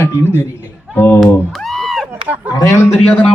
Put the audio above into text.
தெரியல. ஓ, அடையாளம் தெரியாத நான்.